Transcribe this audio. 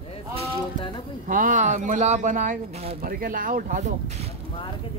होता है ना कोई। हाँ, मिला बनाए भर के लाओ, उठा दो। मार के।